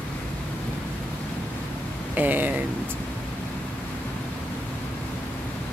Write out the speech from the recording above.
And.